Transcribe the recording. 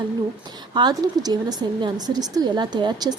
ఆధునిక జీవనశైలిని అనుసరిస్తూ ఎలా తయారు